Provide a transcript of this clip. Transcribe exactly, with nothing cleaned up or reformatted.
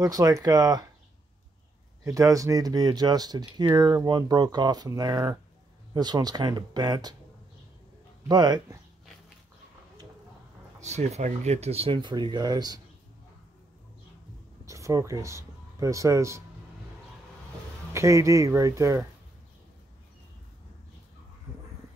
Looks like uh, it does need to be adjusted here. One broke off in there. This one's kind of bent. But let's see if I can get this in for you guys to focus. But it says K D right there.